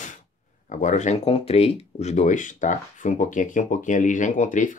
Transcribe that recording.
Agora eu já encontrei os dois, tá? Fui um pouquinho aqui, um pouquinho ali, já encontrei.